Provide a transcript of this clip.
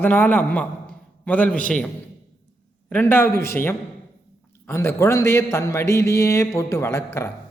அதனால் அம்மா முதல் விஷயம். ரெண்டாவது விஷயம், அந்த குழந்தைய தன் மடியிலேயே போட்டு வளர்க்குறார்.